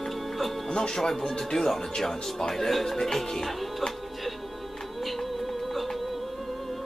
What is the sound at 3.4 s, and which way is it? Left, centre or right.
Music, centre.